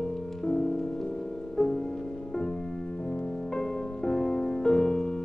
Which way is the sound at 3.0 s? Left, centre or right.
Left.